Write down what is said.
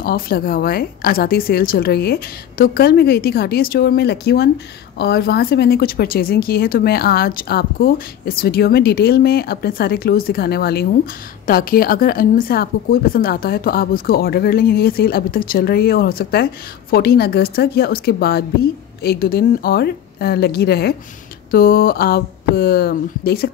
Of लगा हुआ है, आज़ादी सेल चल रही है। तो कल मैं गई थी घाटी स्टोर में लकी वन और वहाँ से मैंने कुछ परचेजिंग की है। तो मैं आज आपको इस वीडियो में डिटेल में अपने सारे क्लोथ्स दिखाने वाली हूँ, ताकि अगर इनमें से आपको कोई पसंद आता है तो आप उसको ऑर्डर कर लेंगे। क्योंकि ये सेल अभी तक चल रही है और हो सकता है 14 अगस्त तक या उसके बाद भी एक दो दिन और लगी रहे, तो आप देख सकते।